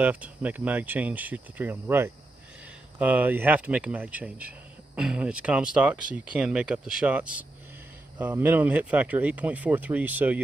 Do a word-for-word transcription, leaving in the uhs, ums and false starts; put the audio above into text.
Left, make a mag change, shoot the three on the right. Uh, you have to make a mag change. It's Comstock, so you can make up the shots. Uh, minimum hit factor eight point four three, so you